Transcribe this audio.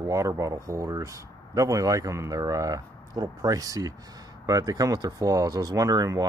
Water bottle holders. Definitely like them, and they're a little pricey, but they come with their flaws. I was wondering why.